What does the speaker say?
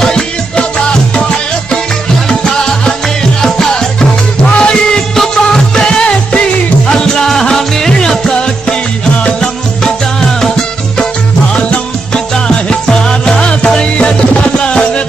कोई तो बात ऐसी अल्लाह ने अता की, आलम फिदा, आलम फिदा है सारा सैयद।